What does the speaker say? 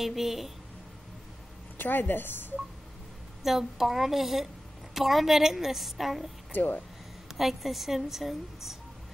Maybe. Try this. They'll bomb it in the stomach. Do it. Like The Simpsons.